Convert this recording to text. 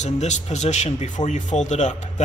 In this position before you fold it up.